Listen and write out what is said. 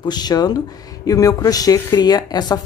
Puxando, e o meu crochê cria essa